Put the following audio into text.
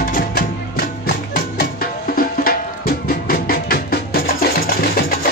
(no speech)